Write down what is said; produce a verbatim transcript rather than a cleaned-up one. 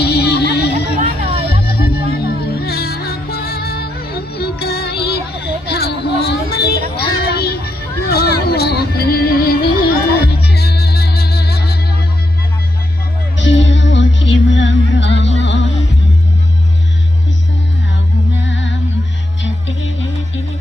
หากว้างไกล ข้าวหอมมะลิไทยโลกลือชา เที่ยวที่เมืองร้อย ผู้สาวงามแพทเอ